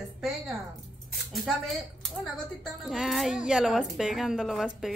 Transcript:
Despega. En cambio, una gotita, una gotita. Ay, ya lo vas pegando, lo vas pegando.